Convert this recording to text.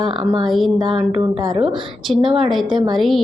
అమ్మ అయ్యిందా అంటూ ఉంటారు. చిన్నవాడైతే మరీ.